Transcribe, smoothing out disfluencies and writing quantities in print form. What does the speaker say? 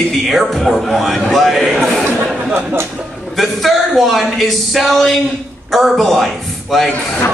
The airport one. Like, the third one is selling Herbalife. Like,